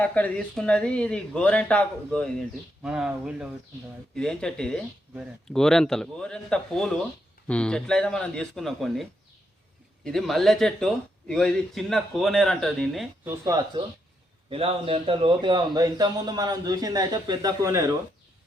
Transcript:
అక్కడ తీసుకున్నది ఇది గోరెంటాకు. ఇదేంటి మన ఊళ్ళో పెట్టుకుంటాం, ఇదేం చెట్టు ఇది? గోరెంతలు. గోరెంత పూలు చెట్లు అయితే మనం తీసుకున్నాం కొన్ని. ఇది మల్లె చెట్టు. ఇగో ఇది చిన్న కోనేరు అంటారు దీన్ని. చూసుకోవచ్చు ఎలా ఉందో, ఎంత లోతుగా ఉందో. ఇంతకుముందు మనం చూసింది అయితే పెద్ద కోనేరు.